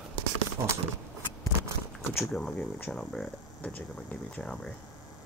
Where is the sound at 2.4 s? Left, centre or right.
Centre.